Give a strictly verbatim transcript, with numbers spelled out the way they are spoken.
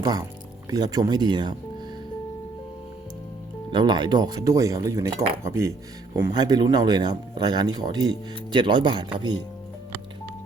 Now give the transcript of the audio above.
เปล่า พี่รับชมให้ดีนะครับ แล้วหลายดอกซะด้วยครับ แล้วอยู่ในกรอบครับพี่ ผมให้ไปลุ้นเอาเลยนะครับ รายการนี้ขอที่ เจ็ดร้อย บาทครับพี่